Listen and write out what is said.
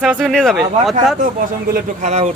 নিয়ে যাবে, অর্থাৎ পশমগুলো একটু খারাপ।